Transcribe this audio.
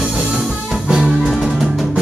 (no speech)